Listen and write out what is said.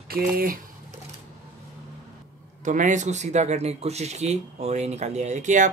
Okay, तो मैंने इसको सीधा करने की कोशिश की और ये निकाल दिया। देखिए आप।